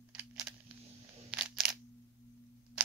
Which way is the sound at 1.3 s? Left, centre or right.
Centre.